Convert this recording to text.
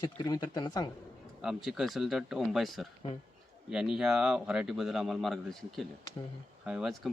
शेतकरी मित्र त्यांना सांगा. आमचे कन्सल्टंट ओंबाई सर यांनी ह्या व्हरायटीबद्दल आम्हाला मार्गदर्शन केलं. हायवाज.